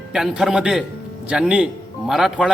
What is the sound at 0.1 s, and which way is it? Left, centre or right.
A man's voice, centre.